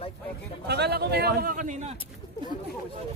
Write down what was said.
Akala ko may hawak ka kanina.